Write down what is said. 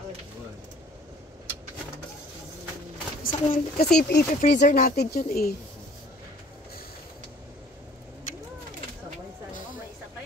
Kasi i-freezer natin yun eh.